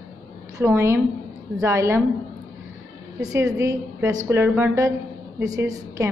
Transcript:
Phloem, xylem. This is the vascular bundle. This is cambium.